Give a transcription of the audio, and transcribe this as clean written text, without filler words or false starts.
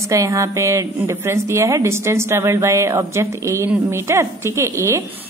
का यहाँ पे डिफरेंस दिया है, distance travelled by object A in metre, ठीक है, ए।